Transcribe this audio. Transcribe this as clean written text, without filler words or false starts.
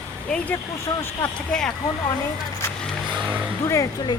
এই যে কুসংস্কার থেকে এখন অনেক দূরে চলে।